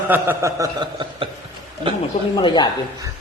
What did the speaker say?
มันก็มีมารยาทอยู่